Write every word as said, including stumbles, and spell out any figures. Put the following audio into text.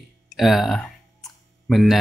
À, mình.